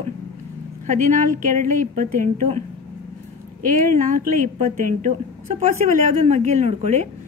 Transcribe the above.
14 ಎರಡಲೆ 28, 7 ನಾಲ್ಕಲೆ 28. So possible ಯಾವುದೊಂದು ಮಗ್ಗಿಯಲ್ಲಿ ನೋಡ್ಕೊಳ್ಳಿ.